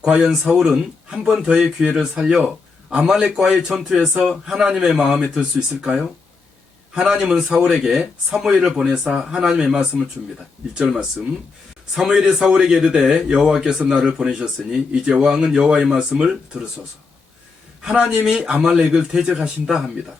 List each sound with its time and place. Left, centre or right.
0.0 s speech: centre
1.1 s a man's voice: centre
11.9 s a man's voice: centre
17.8 s a man's voice: centre